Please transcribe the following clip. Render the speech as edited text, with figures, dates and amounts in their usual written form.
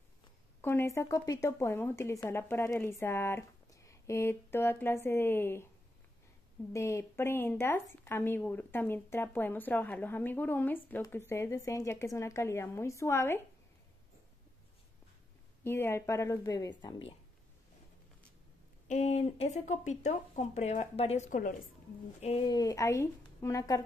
Con esta copito podemos utilizarla para realizar toda clase de prendas. También podemos trabajar los amigurumis, lo que ustedes deseen, ya que es una calidad muy suave, ideal para los bebés también. En ese copito compré varios colores. Hay una